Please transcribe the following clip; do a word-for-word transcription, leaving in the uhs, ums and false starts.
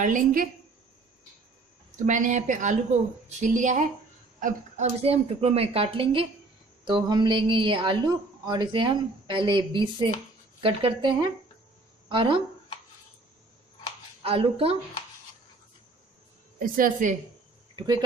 लेंगे। तो मैंने यहाँ पे आलू को छील लिया है। अब अब इसे हम टुकड़ों में काट लेंगे। तो हम लेंगे ये आलू और इसे हम पहले बीच से कट करते हैं और हम आलू का इस तरह से टुकड़े।